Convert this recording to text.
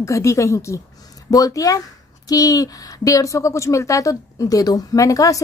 गधी कहीं की। बोलती है कि 150 का कुछ मिलता है तो दे दो। मैंने कहा।